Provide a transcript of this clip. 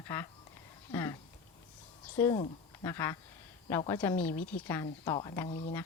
นะคะ ซึ่งนะคะ เราก็จะมีวิธีการต่อดังนี้นะ